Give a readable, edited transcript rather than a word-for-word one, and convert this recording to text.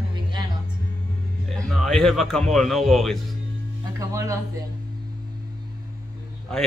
מיגרנות. No, I have אקמול, no worries. אקמול לא עוזר. I